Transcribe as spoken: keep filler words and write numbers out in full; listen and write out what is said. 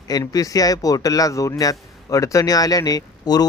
N P C I पोर्टलला जोडण्यात अडचणी आल्याने उर्वरित.